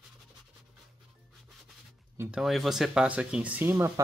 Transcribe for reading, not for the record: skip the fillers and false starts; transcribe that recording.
Então aí você passa aqui em cima,